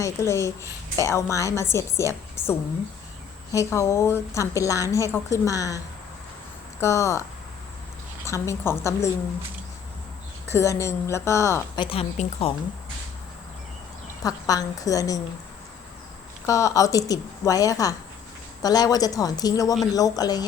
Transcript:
ก็เลยไปเอาไม้มาเสียบสุม ให้เขาทำเป็นร้านให้เขาขึ้นมา ก็ ทำเป็นของตำลึง เครือหนึ่งแล้วก็ไปทำเป็นของ ผักปังเครือหนึ่ง ก็เอาติดไว้อะค่ะ ตอนแรกว่าจะถอนทิ้งแล้วว่ามันรกอะไรเงี้ย